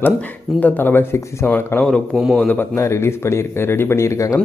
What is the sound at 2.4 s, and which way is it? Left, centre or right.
Speech, left.